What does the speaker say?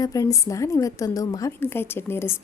Friends, ನಾನಿವತ್ತೊಂದು ಮಾವಿನಕಾಯಿ chutney recipe.